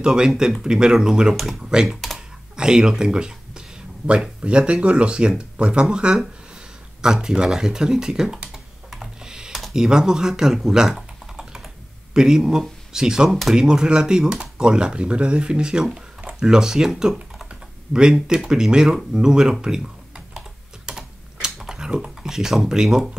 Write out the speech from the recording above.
120 primeros números primos. Venga, ahí los tengo ya. Bueno, pues ya tengo los 100. Pues vamos a activar las estadísticas y vamos a calcular primos, si son primos relativos, con la primera definición, los 120 primeros números primos. Claro, y si son primos,